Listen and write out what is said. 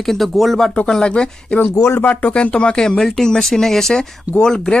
কিন্তু গোল্ড বার টোকেন লাগবে এবং গোল্ড বার টোকেন তোমাকে মেল্টিং মেশিনে এসে গোল্ড গ্রেড।